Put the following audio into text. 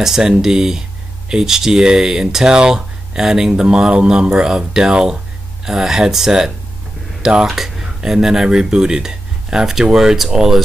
SND HDAintel, adding the model number of Dell headset dock, and then I rebooted. Afterwards, all is